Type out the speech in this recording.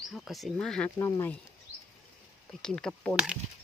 เฮาก็สิมาหักหน่อไม้ไปกินกับป่น